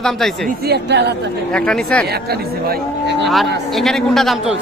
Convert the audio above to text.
দাম চাইছে? নিচে একটা আলাদা। একটা নিছেন? একটা নিচে ভাই। আর এখানে কোনটা দাম চলছে?